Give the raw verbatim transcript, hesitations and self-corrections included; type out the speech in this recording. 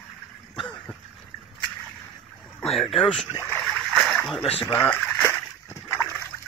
There it goes. Like this about.